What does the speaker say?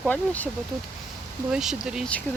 Прикольніше, бо тут ближче до річки.